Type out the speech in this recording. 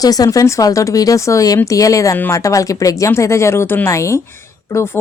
చేశాను ఫ్రెండ్స్, వాళ్ళతోటి వీడియోస్ ఏం తీయలేదన్నమాట. వాళ్ళకి ఇప్పుడు ఎగ్జామ్స్ అయితే జరుగుతున్నాయి. ఇప్పుడు.